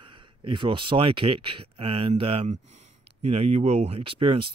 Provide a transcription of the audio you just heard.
If you're psychic and you know, you will experience